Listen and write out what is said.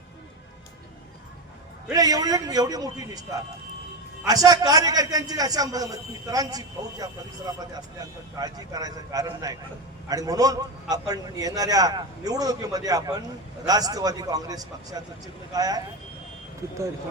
म्हणजे एवढी एवढी मोठी निष्ठा अशा कार्यकर्त्यांची, अशा मित्रांची फौज या परिसरामध्ये असल्यानंतर काळजी करायचं कारण नाही. आणि म्हणून आपण येणाऱ्या निवडणुकीमध्ये आपण राष्ट्रवादी काँग्रेस पक्षाचं चिन्ह काय आहे?